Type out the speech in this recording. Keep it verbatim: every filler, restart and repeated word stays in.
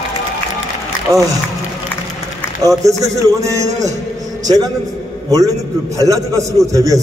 아, 아, 계속해서 이번에는 제가는 원래는 그 발라드 가수로 데뷔했어요.